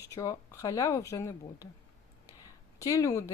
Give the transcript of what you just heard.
Що халяви вже не буде. Ті люди,